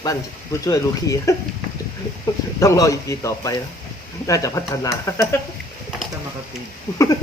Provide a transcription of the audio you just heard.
บ้านผู้ช่วยลูคี ต้องรอ EP ต่อไปนะน่าจะพัฒนา จะมากระตุน